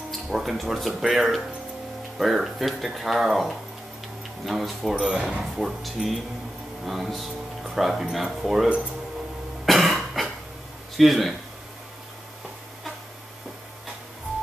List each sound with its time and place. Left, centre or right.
0.1 s speech: centre
4.9 s speech: centre
5.4 s speech: centre
9.7 s cough: centre
11.0 s speech: centre